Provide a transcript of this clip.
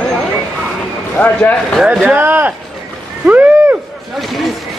All right, Jack. Yeah, Jack. Woo!